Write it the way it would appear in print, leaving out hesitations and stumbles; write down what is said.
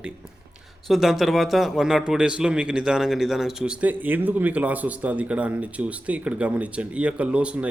So దాని తర్వాత 1 or 2 డేస్లో మీకు నిదానంగా నిదానంగా చూస్తే ఎందుకు మీకు లాస్ వస్తుంది ఇక్కడ అని చూస్తే ఇక్కడ గమనించండి. ఈ యొక్క లోస్ ఉన్నాయి.